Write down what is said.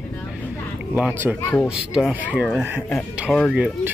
Lots of cool stuff here at Target.